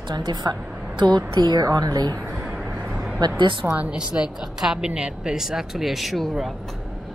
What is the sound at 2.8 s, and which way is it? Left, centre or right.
Vehicle, right.